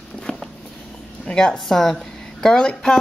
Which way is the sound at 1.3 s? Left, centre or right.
Centre.